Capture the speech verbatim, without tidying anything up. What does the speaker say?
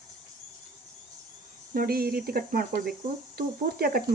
ನೋಡಿ, ಈ ರೀತಿ ಕಟ್ ಮಾಡ್ಕೊಳ್ಬೇಕು. ತು ಪೂರ್ತಿಯಾಗಿ ಕಟ್.